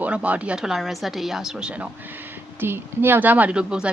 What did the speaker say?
ပေါ့နော်။ဘာဒီကထွက်လာတဲ့ result တွေအရဆိုလို့ရှိရင်တော့ဒီနှစ်ယောက်ကြားမှာဒီလိုပုံစံ။